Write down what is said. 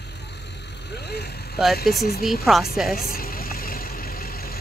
But this is the process.